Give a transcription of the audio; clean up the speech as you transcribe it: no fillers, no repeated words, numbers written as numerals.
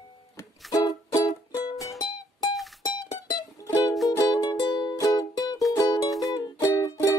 (no speech)